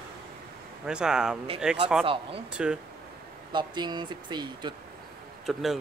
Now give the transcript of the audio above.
ไม่3 X Hot 2 2 loft จริง 14 จุด จุดหนึ่ง